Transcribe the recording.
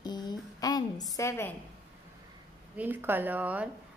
E N 7. We'll color.